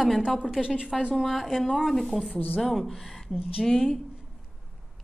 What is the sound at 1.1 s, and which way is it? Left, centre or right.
Speech, centre.